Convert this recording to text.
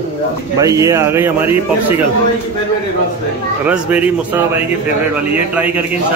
भाई ये आ गई हमारी पॉप्सिकल रसबेरी, मुस्तफ़ा भाई की फेवरेट वाली। ये ट्राई करके।